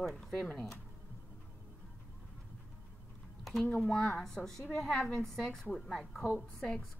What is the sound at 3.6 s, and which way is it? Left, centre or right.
A woman's voice, centre.